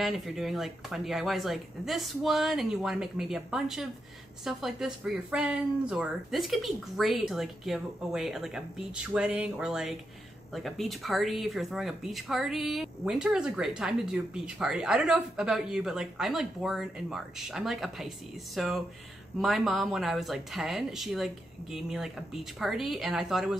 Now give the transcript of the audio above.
And if you're doing like fun DIYs like this one and you want to make maybe a bunch of stuff like this for your friends, or this could be great to like give away at like a beach wedding or like a beach party if you're throwing a beach party. Winter is a great time to do a beach party. I don't know about you, but like I'm like born in March. I'm like a Pisces. So my mom, when I was like 10, she like gave me like a beach party, and I thought it was